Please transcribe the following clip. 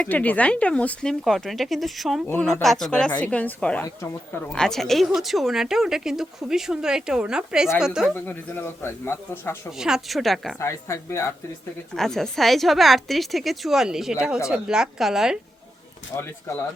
একটা ডিজাইন, এটা মুসলিম কটন, এটা কিন্তু সম্পূর্ণ কাজ করা, সিকোয়েন্স করা। অনেক চমৎকার ওড়না। আচ্ছা, এই হচ্ছে ওড়নাটা, ওটা কিন্তু খুবই সুন্দর একটা ওড়না। প্রাইস কত? রিজনেবল প্রাইস, মাত্র 700 করে। 700 টাকা। সাইজ থাকবে 38 থেকে 44। আচ্ছা, সাইজ হবে 38 থেকে 44। এটা হচ্ছে black colour, olive colour.